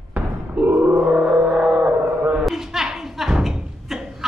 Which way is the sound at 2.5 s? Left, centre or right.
Centre.